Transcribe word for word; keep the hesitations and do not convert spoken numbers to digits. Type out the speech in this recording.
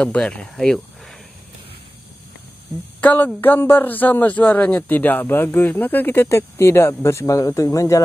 Gambar, ayo. Kalau gambar sama suaranya tidak bagus, maka kita tidak bersemangat untuk menjalankan.